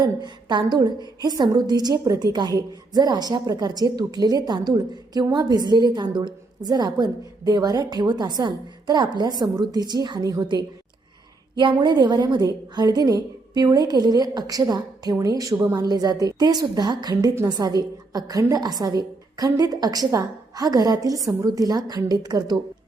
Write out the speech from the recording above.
तांदूळ हे समृद्धीचे प्रतीक आहे. जर अशा प्रकारचे तुटलेले तांदूळ किंवा भिजलेले तांदूळ जर आपण देवाऱ्यात ठेवत असाल तर आपल्या समृद्धीची हानी होते. यामुळे देवाऱ्यामध्ये हळदीने पिवळे केलेले अक्षदा ठेवणे शुभ मानले जाते. ते सुद्धा खंडित नसावे, अखंड असावे. खंडित अक्षता हा घरातील समृद्धीला खंडित करतो.